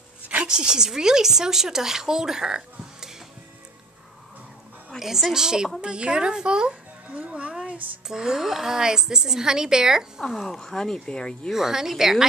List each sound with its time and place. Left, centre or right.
0.5 s speech: centre
4.9 s a woman's voice: centre; by 7.8 s right
8.1 s speech: centre
10.3 s speech: centre
11.5 s speech: centre